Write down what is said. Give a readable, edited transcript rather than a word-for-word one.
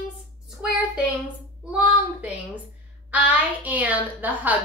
Square things, long things. I am the hug.